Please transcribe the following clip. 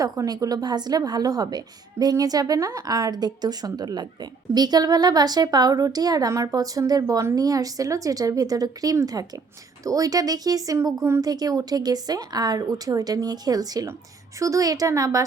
তখন এগুলো ভাজলে ভালো হবে, ভেঙে যাবে না আর দেখতেও সুন্দর লাগবে। বিকালবেলা বাসায় পাউরুটি আর আমার পছন্দের বন নিয়ে আসছিল, যেটার ভেতরে ক্রিম থাকে। তো ওইটা দেখিয়ে সিম্বু ঘুম থেকে উঠে গেছে আর উঠে ওইটা নিয়ে খেলছিল। শুধু এটা না,